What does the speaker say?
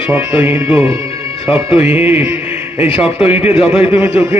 শক্ত ইট গো, শক্ত ইট। এই শক্ত ইটে যতই তুমি চোখে।